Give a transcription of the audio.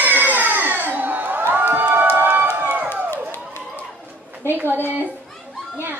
レイコです。にゃ。